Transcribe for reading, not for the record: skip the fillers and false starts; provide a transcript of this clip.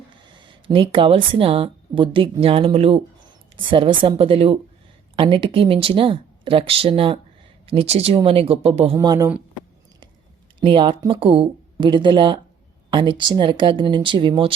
నీకు కావలసిన బుద్ధి జ్ఞానములు, సర్వసంపదలు, అన్నిటికీ మించిన రక్షణ, నిత్యజీవమనే గొప్ప బహుమానం, నీ ఆత్మకు విడుదల, అనిత్య నరకాగ్ని నుంచి విమోచన.